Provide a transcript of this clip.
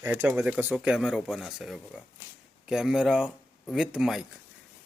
ह्याच्यामध्ये कसो कॅमेरो पण असा, हे बघा, camera with mic.